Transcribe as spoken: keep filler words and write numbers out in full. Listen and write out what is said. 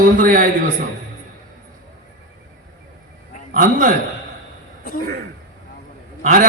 സ്വതന്ത്രയായ ദിവസം. അന്ന് ആരാ?